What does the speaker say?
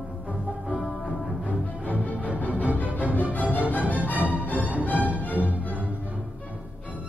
(no speech)